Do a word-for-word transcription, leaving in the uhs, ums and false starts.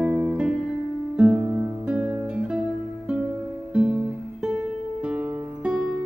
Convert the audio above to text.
(no speech)